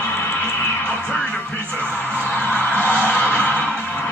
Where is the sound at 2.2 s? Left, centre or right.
Left.